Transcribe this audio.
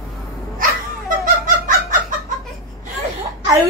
I